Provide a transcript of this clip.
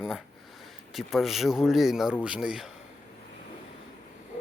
Типа Жигулей наружный.